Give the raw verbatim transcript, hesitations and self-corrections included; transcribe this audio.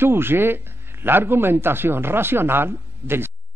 La argumentación racional del